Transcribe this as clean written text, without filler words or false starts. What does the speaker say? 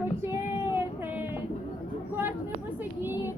Почити, в корчмі посидіти.